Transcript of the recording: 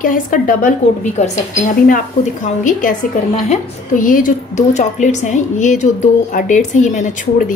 क्या है, इसका डबल कोट भी कर सकते हैं। अभी मैं आपको दिखाऊंगी कैसे करना है। तो ये जो दो चॉकलेट्स हैं, ये जो दो डेट्स हैं, ये मैंने छोड़ दी।